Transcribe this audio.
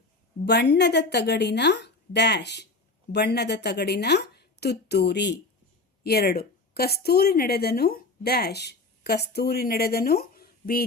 ಬಣ್ಣದ ತಗಡಿನ ಡ್ಯಾಶ್, ಬಣ್ಣದ ತಗಡಿನ ತುತ್ತೂರಿ. 2. ಕಸ್ತೂರಿ ನಡೆದನು ಡ್ಯಾಶ್, ಕಸ್ತೂರಿ ನಡೆದನು.